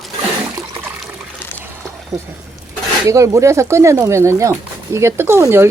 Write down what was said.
자, 보세요. 이걸 물에서 꺼내 놓으면은요, 이게 뜨거운 열.